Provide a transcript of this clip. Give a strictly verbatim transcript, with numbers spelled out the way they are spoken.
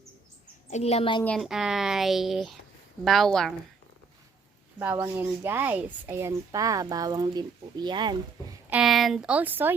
Ang laman niyan ay bawang. Bawang yan, guys. Ayan pa, bawang din po yan. And also,